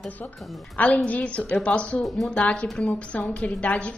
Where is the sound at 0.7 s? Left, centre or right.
Left.